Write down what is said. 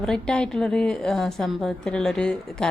Favourite ആയിട്ടുള്ളൊരു സംഭവത്തിലുള്ളൊരു.